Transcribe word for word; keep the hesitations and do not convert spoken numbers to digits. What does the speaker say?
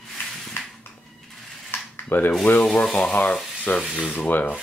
But it will work on hard surfaces as well.